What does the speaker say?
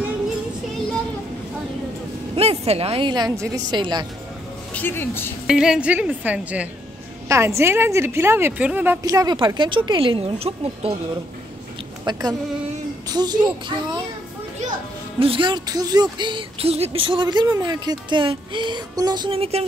Eğlenceli şeyler arıyorum. Mesela eğlenceli şeyler. Pirinç. Eğlenceli mi sence? Bence eğlenceli. Pilav yapıyorum ve ben pilav yaparken çok eğleniyorum. Çok mutlu oluyorum. Bakın. Tuz yok ya. Rüzgar, tuz yok. Tuz bitmiş olabilir mi markette? Bundan sonra yemeklerimiz